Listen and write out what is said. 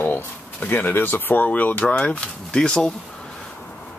Again, it is a four-wheel drive diesel.